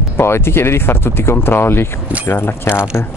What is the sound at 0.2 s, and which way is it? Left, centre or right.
Speech, left.